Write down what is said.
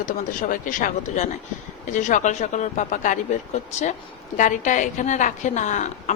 তোমাদের সবাইকে স্বাগত জানাই। এই যে সকাল সকাল ওর পাপা গাড়ি বের করছে। গাড়িটা এখানে রাখে না।